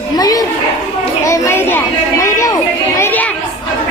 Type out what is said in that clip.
मयूर, मयुर्या, मयुर्या हो, मयुर्या.